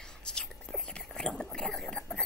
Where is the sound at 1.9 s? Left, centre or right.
Centre.